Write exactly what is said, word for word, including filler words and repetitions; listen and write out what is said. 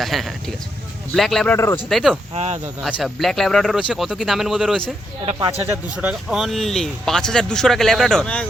হ্যাঁ হ্যাঁ ঠিক আছে। ব্ল্যাক ল্যাব্রাডর রয়েছে, তাই তো? হ্যাঁ দাদা। আচ্ছা, ব্ল্যাক ল্যাব্রাডর রয়েছে, কত কি দামের মধ্যে রয়েছে? এটা পাঁচ হাজার দুশো টাকা অনলি। পাঁচ হাজার দুশো টাকা ল্যাব্রাডর।